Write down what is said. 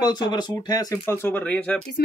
Simple sober suit है, simple sober range है। इसमें।